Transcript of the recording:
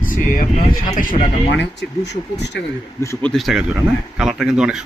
আপনার 2700 টাকা, মানে হচ্ছে 225 টাকা জোড়া। 225 টাকা জোড়া না? কালারটা কিন্তু অনেক।